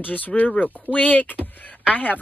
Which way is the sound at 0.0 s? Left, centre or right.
Left.